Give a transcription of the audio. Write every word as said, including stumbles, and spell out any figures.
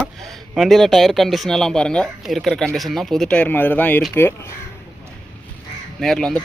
வண்டியில் டயர் கண்டிஷனெல்லாம் பாருங்கள், இருக்கிற கண்டிஷன் தான், புது டயர் மாதிரி தான் இருக்குது. நேரில் வந்து.